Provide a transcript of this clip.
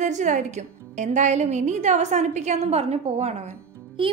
തെറ്റിദ്ധരിച്ചതായിരിക്കും. എന്തായാലും ഇനി ഇത് അവസാനിപ്പിക്കാന്നും പറഞ്ഞു പോവാണവൻ. ഈ